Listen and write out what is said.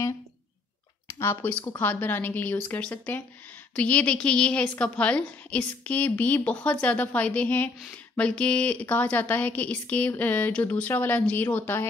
हैं। आपको इसको खाद बनाने के लिए यूज़ कर सकते हैं। तो ये देखिए, ये है इसका फल। इसके भी बहुत ज़्यादा फ़ायदे हैं, बल्कि कहा जाता है कि इसके जो दूसरा वाला अंजीर होता है।